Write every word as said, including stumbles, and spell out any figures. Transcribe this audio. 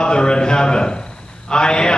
Father in heaven. I am.